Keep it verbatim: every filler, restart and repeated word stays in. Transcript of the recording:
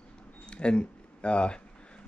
And uh,